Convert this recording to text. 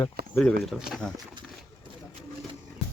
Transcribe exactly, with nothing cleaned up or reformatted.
বেরিয়ে যাবে যেটা। হ্যাঁ।